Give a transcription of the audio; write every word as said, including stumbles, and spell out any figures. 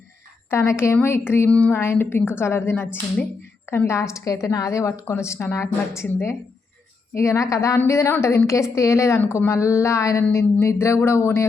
తనకేమో ఈ cream and pink కలర్ది నచ్చింది. కానీ లాస్ట్కి అయితే నాదే పట్టుకొని వచ్చిన, నాకు నచ్చిందే. ఇక నాకు దాని మీదనే ఉంటుంది. ఇన్ కేస్ తేలేదనుకో మళ్ళీ ఆయన నిద్ర కూడా పోనీ.